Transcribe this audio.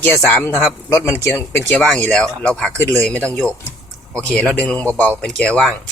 เกียร์3นะครับรถมันเกียร์เป็นเกียร์ว่างอยู่แล้ว เราผลักขึ้นเลยไม่ต้องโยก โอเคเราดึงลงเบาๆเป็นเกียร์ว่าง